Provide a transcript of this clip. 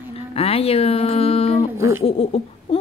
Ayo.